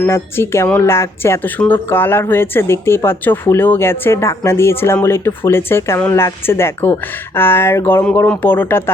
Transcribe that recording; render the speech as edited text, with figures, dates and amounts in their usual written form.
বানাচ্ছি, কেমন লাগছে, এত সুন্দর কালার হয়েছে, দেখতেই পাচ্ছ ফুলেও গেছে, ঢাকনা দিয়েছিলাম বলে একটু ফুলেছে, কেমন লাগছে দেখো। আর গরম গরম পরোটা।